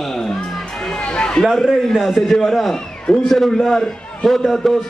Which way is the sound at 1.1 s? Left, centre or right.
Left.